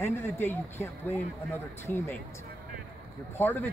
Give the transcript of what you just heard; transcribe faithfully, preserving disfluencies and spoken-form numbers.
End of the day, you can't blame another teammate. You're part of a